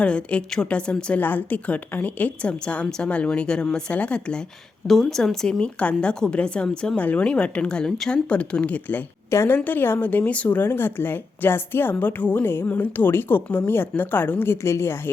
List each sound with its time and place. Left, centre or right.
0.0 s a woman's voice: centre
1.2 s a woman's voice: left
4.9 s a woman's voice: centre; by 9.0 s left
9.3 s a woman's voice: left
9.6 s a woman's voice: left
10.6 s a woman's voice: left